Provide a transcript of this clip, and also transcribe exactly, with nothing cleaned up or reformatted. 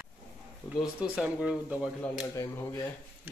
तो दोस्तों सैम को दवा खिलाने का टाइम हो गया है।